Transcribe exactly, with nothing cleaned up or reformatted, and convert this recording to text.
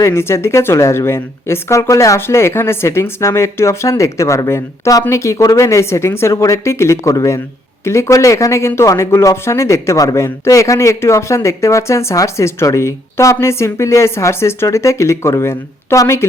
নিচের দিকে চলে আসবেন। স্ক্রল করলে আসলে এখানে সেটিংস নামে একটি অপশান দেখতে পারবেন। তো আপনি কি করবেন, এই সেটিংসের উপর একটি ক্লিক করবেন। ক্লিক করলে এখানে কিন্তু অনেকগুলো অপশানই দেখতে পারবেন। তো এখানে একটি অপশান দেখতে পাচ্ছেন সার্চ হিস্টোরি। তো আপনি সিম্পলি এই সার্চ হিস্টোরিতে ক্লিক করবেন। তো আমি।